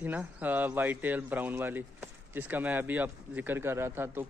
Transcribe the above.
थी ना white tell brown वाली, जिसका मैं अभी आप जिक्र कर रहा था, तो।